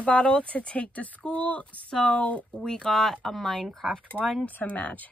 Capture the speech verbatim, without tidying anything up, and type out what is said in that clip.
Bottle to take to school, so we got a Minecraft one to match.